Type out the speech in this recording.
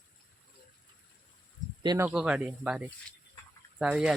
ते नको काढी बारीक. जाऊया.